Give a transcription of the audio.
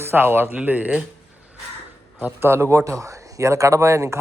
6 वाजलेले. आत्ता आलो गोठ्या. याला काढा बाय आणि.